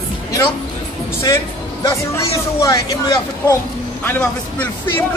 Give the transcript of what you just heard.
You know? See? That's the reason why him will have to come and him have to spill film.